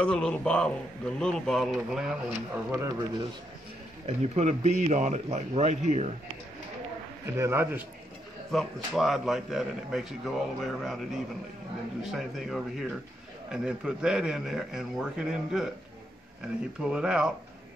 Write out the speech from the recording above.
Other little bottle, the little bottle of lanolin or whatever it is, and you put a bead on it like right here, and then I just thump the slide like that, and it makes it go all the way around it evenly. And then do the same thing over here, and then put that in there and work it in good. And then you pull it out.